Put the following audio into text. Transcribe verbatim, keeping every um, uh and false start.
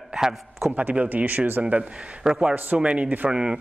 have compatibility issues and that require so many different.